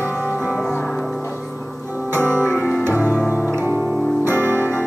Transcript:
(no speech)